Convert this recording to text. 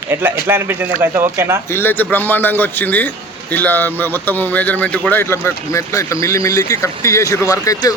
ఎట్లా అనిపించింది అయితే? ఓకేనా? ఇల్లు అయితే బ్రహ్మాండంగా వచ్చింది. ఇలా మొత్తం మెజర్మెంట్ కూడా ఇట్లా మెట్ల ఇట్లా మిల్లి మిల్లికి కరెక్ట్ చేసిర్రు. వర్క్ అయితే.